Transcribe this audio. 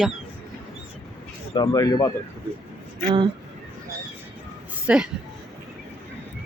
Там на елеватор ходив. А, все.